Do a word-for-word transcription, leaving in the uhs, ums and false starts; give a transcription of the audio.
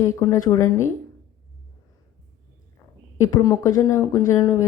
చేయకుండా చూడండి. ఇప్పుడు మొక్కజొన్న గుంజలను.